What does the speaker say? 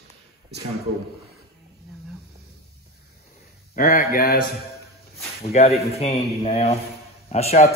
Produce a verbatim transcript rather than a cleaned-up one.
It's kind of cool. All right, guys, we got it in candy now. I shot